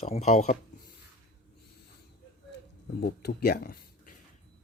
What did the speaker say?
สองเพลาครับ ระบบทุกอย่าง